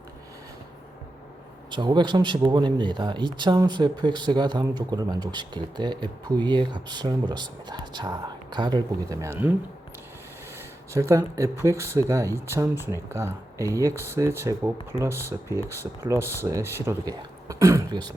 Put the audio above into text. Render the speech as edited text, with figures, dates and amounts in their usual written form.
자, 535번입니다. 이차함수 fx가 다음 조건을 만족시킬 때 f2의 값을 물었습니다. 자, 가를 보게 되면, 자, 일단 fx가 이차함수니까 ax제곱 플러스 bx 플러스 c로 두겠습니다.